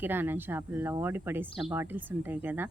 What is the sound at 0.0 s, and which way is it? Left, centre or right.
Speech, centre.